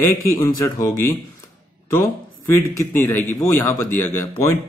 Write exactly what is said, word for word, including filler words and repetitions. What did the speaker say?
एक ही इंसर्ट होगी तो फीड कितनी रहेगी वो यहां पर दिया गया, पॉइंट।